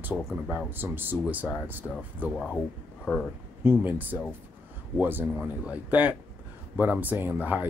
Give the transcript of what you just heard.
Talking about some suicide stuff, though I hope her human self wasn't on it like that. But I'm saying the higher